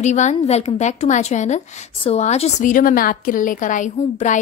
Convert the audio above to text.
Everyone, welcome back to my channel. So आज इस video में मैं आपके लिए लेकर आई हूँ।